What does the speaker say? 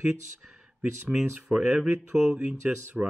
Pitch, which means for every 12 inches